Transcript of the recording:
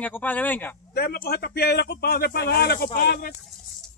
Venga, compadre, venga. Déjeme coger esta piedra, compadre, para darle, compadre.